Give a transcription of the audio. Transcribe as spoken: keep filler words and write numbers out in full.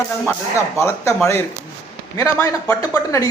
அதுதான் பலத்த மழை இருக்கு. மீராமா என்ன பட்டு பட்டு நடிக்க.